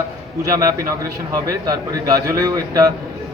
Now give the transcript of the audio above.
পূজা map ইনগ্রেশন হবে, তারপরে গাজলেও একটা।